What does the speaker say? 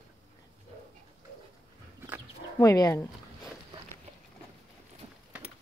Muy bien.